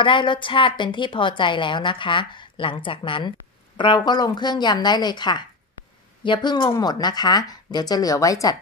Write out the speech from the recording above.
ได้รสชาติเป็นที่พอใจแล้วนะคะ หลังจากนั้นเราก็ลงเครื่องยำได้เลยค่ะ อย่าเพิ่งลงหมดนะคะ เดี๋ยวจะเหลือไว้จัด